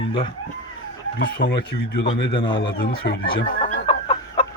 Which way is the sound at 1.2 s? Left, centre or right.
Left.